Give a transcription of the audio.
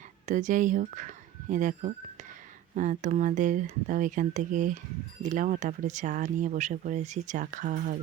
তো যাই হোক, এ দেখো তোমাদের তাও এখান থেকে দিলাম। আর তারপরে চা নিয়ে বসে পড়েছি, চা খাওয়া হবে।